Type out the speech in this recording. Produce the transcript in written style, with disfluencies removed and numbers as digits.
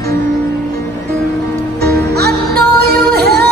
I know you.